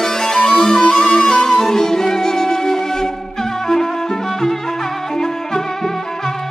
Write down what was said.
(no speech)